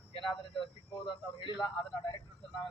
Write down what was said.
ಏನಾದರೂ ಸಿಗ್ಬೋದು ಅಂತ ಅವ್ರು ಹೇಳಿಲ್ಲ. ಆದ್ರೆ ನಾವು ಡೈರೆಕ್ಟರ್ ಸರ್ ನಾವು.